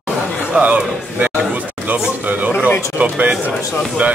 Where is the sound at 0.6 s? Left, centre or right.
Right.